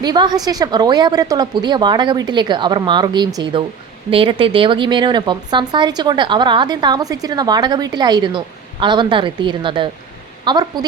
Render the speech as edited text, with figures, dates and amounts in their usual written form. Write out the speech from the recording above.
വിവാഹശേഷം റോയാപുരത്തുള്ള പുതിയ വാടക വീട്ടിലേക്ക് അവർ മാറുകയും ചെയ്തു. നേരത്തെ ദേവകി മേനോനൊപ്പം സംസാരിച്ചുകൊണ്ട് അവർ ആദ്യം താമസിച്ചിരുന്ന വാടക വീട്ടിലായിരുന്നു അളവന്താർ എത്തിയിരുന്നത്. അവർ പുതിയ